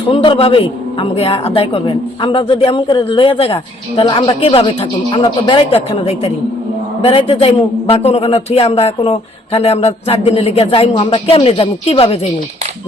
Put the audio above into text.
সুন্দরভাবে আমাকে আদায় করবেন। আমরা যদি এমন করে লইয়া জায়গা, তাহলে আমরা কিভাবে থাকুম? আমরা তো বেড়াইতে একখানে যাইতারি, বেড়াইতে যাইমু বা কোনোখানে থুই আমরা কোনোখানে আমরা 4 দিনের লেগে যাইমু, আমরা কেমনে যাইমু, কিভাবে যাইমু?